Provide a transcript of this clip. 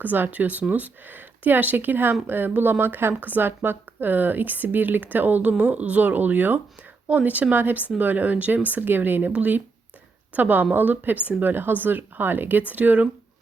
kızartıyorsunuz. Diğer şekil hem bulamak hem kızartmak ikisi birlikte oldu mu zor oluyor. Onun için ben hepsini böyle önce mısır gevreğine bulayıp tabağıma alıp hepsini böyle hazır hale getiriyorum.